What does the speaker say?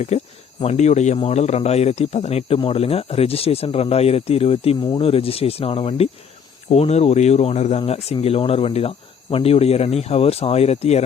இருக்குது. வண்டியுடைய மாடல் 2018 மாடலுங்க. ரெஜிஸ்ட்ரேஷன் 2023 ரெஜிஸ்ட்ரேஷன் ஆன வண்டி. ஓனர் ஒரே ஒரு ஓனர் தாங்க. சிங்கிள் ஓனர் வண்டி தான். வண்டியுடைய ரன்னிங் ஹவர்ஸ் 1200.